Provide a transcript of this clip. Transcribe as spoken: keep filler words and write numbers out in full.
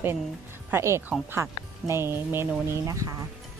เป็นพระเอกของผักในเมนูนี้นะคะ